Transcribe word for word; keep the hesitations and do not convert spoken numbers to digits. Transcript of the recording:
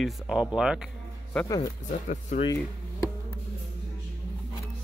All black. Is that the is that the three?